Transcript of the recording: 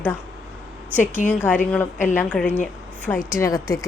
ഇതാ ചെക്കിങ്ങും കാര്യങ്ങളും എല്ലാം കഴിഞ്ഞ് ഫ്ലൈറ്റിനകത്തേക്ക്.